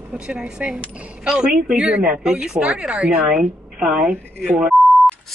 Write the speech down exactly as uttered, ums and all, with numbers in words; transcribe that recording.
What should I say? Oh, Please leave your message oh, you for started already. Nine five four.